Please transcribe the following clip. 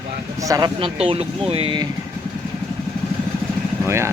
Sarap ng tulog mo eh. O yan.